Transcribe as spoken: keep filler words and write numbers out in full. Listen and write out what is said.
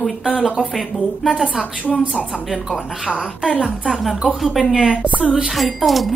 Twitter แล้วก็ Facebook น่าจะสักช่วง สองสาม เดือนก่อนนะคะ แต่หลังจากนั้นก็คือเป็นไง ซื้อใช้ต่อ